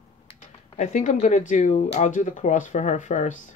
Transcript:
I think I'll do the cross for her first.